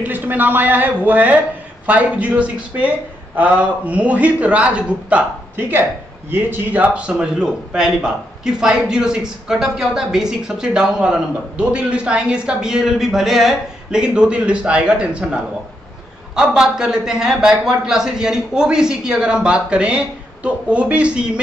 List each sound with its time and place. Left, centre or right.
0.0 s a man's voice: right